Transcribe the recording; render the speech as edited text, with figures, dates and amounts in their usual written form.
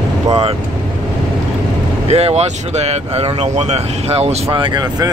But yeah, watch for that. I don't know when the hell is finally going to finish.